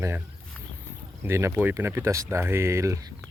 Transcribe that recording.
Na yan. Hindi na po ipinapitas dahil